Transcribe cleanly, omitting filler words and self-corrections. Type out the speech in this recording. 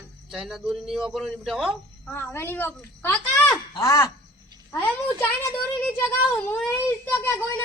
China દોરી નહીં વાપરવાની બેટા હો. હા, હવે નહીં વાપરું કાકા. હા. હવે હું ચાઇના દોરી નહીં ચગાવું. હું નહીં ઈચ્છતો કે કોઈને.